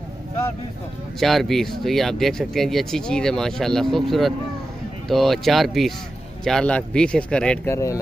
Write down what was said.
4.20। तो ये आप देख सकते हैं जी, अच्छी चीज़ है माशाल्लाह, खूबसूरत। तो 4.20, 4 लाख 20 इसका रेट कर रहे हैं।